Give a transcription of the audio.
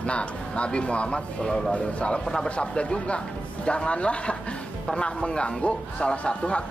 Nah, Nabi Muhammad SAW pernah bersabda juga, janganlah pernah mengganggu salah satu hak.